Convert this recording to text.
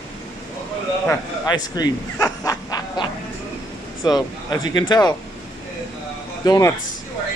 Ice cream. So, as you can tell, donuts.